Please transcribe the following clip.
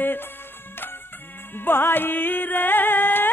भाई रे।